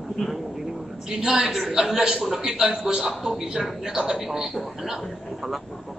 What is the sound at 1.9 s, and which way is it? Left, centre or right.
A man's voice, centre.